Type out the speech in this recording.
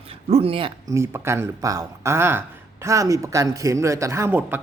รุ่นเนี้ยมีประกันหรือเปล่า ถ้ามีประกันเคลมเลย แต่ถ้าหมดประ